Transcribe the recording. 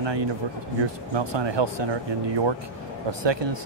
Mount Sinai Health Center in New York, our second.